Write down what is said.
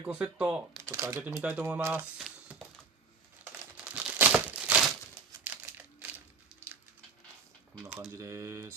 5セット、ちょっと開けてみたいと思います。こんな感じです。